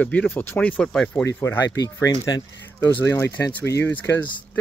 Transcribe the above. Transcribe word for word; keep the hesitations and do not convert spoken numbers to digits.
A beautiful twenty foot by forty foot high peak frame tent. Those are the only tents we use because